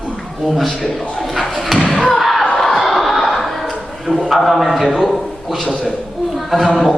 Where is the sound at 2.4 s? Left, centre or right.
Centre.